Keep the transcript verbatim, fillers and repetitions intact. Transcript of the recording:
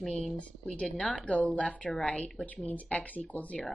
Means we did not go left or right, which means x equals zero.